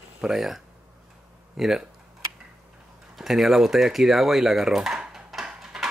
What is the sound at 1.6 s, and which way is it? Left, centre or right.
Speech, centre.